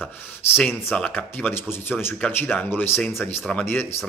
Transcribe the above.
Senza la cattiva disposizione sui calci d'angolo e senza gli straordinari.